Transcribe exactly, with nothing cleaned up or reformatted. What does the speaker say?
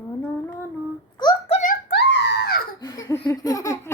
No, no, no. Kukuruku.